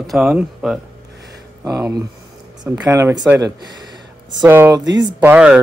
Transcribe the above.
A ton, but so I'm kind of excited. So these bars.